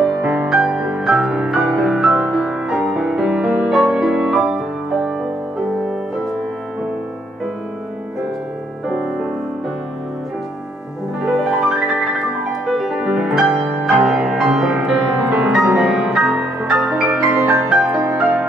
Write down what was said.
(no speech)